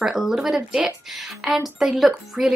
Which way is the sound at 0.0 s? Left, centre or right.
Centre.